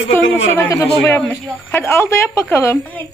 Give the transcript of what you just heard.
Konmasana kadar baba yapmış. Hadi al da yap bakalım.